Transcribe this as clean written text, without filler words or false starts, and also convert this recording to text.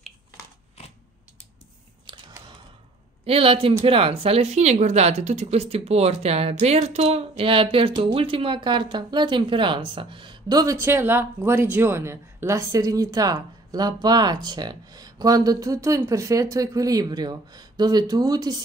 E la temperanza. Alla fine, guardate, tutti questi porte hai aperto e hai aperto ultima carta, la temperanza, dove c'è la guarigione, la serenità, la pace, quando tutto è in perfetto equilibrio, dove tutti.